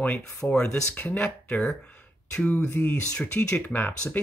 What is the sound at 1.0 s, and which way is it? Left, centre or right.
Speech, left.